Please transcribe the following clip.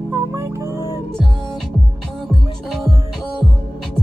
Oh my god.